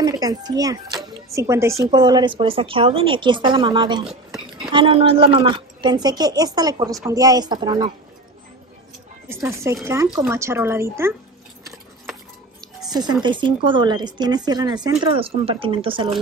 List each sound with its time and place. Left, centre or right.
0.0 s a woman's voice: centre
9.3 s a woman's voice: centre
12.9 s a woman's voice: centre